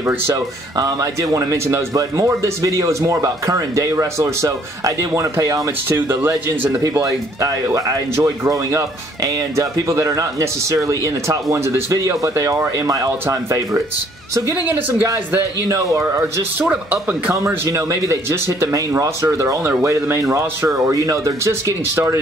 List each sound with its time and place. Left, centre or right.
0.3 s speech: right
5.9 s speech: right
6.8 s speech: right
14.5 s speech: right
15.3 s speech: right
16.5 s speech: centre
17.6 s speech: right